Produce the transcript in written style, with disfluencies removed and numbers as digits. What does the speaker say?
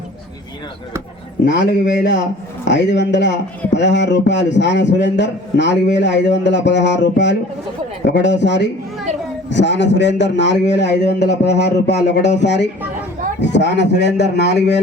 4,516 రూపాయలు. సాన సురేందర్ 4,516 రూపాయలు ఒకటోసారి. సాన సురేందర్ 4,516 రూపాయలు ఒకటోసారి. సాన సురేందర్ 4,000.